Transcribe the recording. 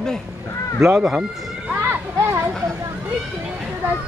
Blauwe hand.